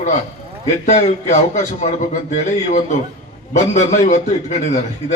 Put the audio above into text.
ಕೂಡ ಹೆಚ್ಚಾಗಕ್ಕೆ ಅವಕಾಶ ಮಾಡಬೇಕಂತೇಳಿ ಈ ಒಂದು ಬಂದನ್ನ ಇವತ್ತು ಇಟ್ಕೊಂಡಿದ್ದಾರೆ.